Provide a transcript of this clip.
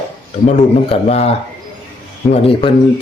ก็มาลุ้นนำกันว่างวดนี้เพิ่น